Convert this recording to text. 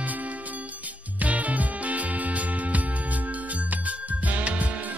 (no speech)